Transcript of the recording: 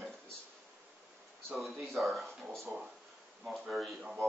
This. So these are also not very well.